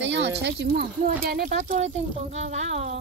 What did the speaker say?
Bây giờ chế chỉ mua. Mua tiền này bắt tôi từng tuần cái vào.